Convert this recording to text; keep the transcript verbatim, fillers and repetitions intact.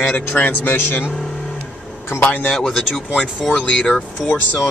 Transmission. Combine that with a two point four liter four-cylinder.